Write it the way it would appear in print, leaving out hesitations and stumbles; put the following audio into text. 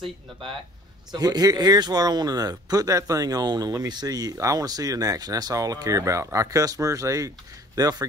Seat in the back. So here's what I want to know. Put that thing on and let me see you. I want to see it in action. That's all I care about. Our customers, they'll forget.